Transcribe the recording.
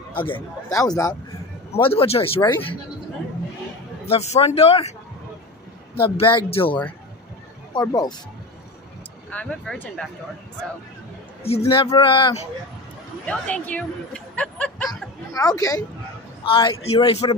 Okay, that was loud. Multiple choice. Ready? The front door, the back door, or both? I'm a virgin back door, so. You've never, No, thank you. Okay. All right, you ready for the